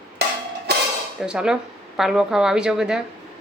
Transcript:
તો ચાલો, પાલવો ખાવા આવી જાઓ બધા.